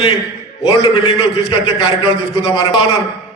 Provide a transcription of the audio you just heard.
Old building లో తీసుకొచ్చే కార్యక్రమం తీసుకుందామని భావనను.